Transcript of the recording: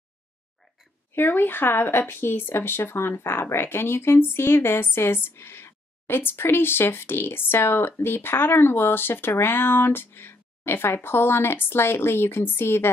Here we have a piece of chiffon fabric, and you can see it's pretty shifty. So the pattern will shift around. If I pull on it slightly, you can see